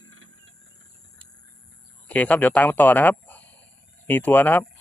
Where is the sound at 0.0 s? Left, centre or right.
Right.